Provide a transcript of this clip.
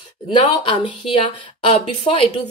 Now I'm here. Before I do